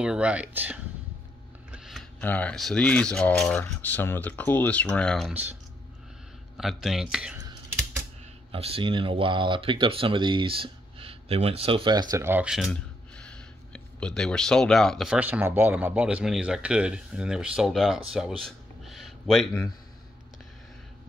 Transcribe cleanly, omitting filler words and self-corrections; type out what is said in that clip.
Right. All right, so these are some of the coolest rounds I think I've seen in a while. I picked up some of these. They went so fast at auction, but they were sold out. The first time I bought them, I bought as many as I could, and then they were sold out. So I was waiting.